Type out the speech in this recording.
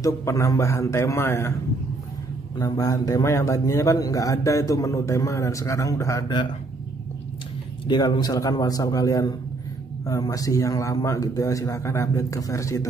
Untuk penambahan tema ya, penambahan tema yang tadinya kan nggak ada itu menu tema, dan sekarang udah ada. Jadi kalau misalkan WhatsApp kalian masih yang lama gitu ya, silahkan update ke versi.